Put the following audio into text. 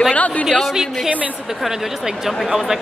Like, he literally came into the crowd and they were just like jumping. I was like,